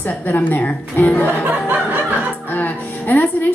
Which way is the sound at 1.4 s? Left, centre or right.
Right.